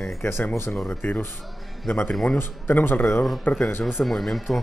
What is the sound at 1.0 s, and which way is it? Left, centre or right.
Speech, left.